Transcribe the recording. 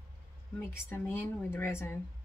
Mix them in with resin.